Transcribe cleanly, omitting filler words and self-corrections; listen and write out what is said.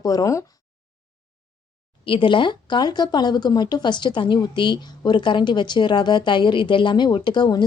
போகிறோம். இதில் 1/4 கப் அளவுக்கு மட்டும் ஃபஸ்ட்டு தண்ணி ஊற்றி ஒரு கரண்டி வச்சு ரவை, தயிர் இது எல்லாமே ஒட்டுக்கா ஒன்று.